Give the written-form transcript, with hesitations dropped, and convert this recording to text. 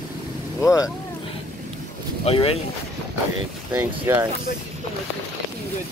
What? Are you ready? Okay, thanks, guys.